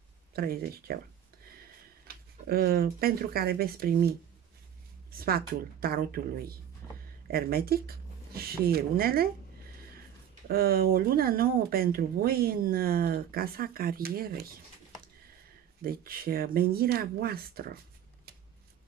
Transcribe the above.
30 ceva. Pentru care veți primi sfatul tarotului hermetic și runele. O lună nouă pentru voi în casa carierei. Deci menirea voastră.